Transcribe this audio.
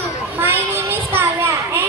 My name is Kavya.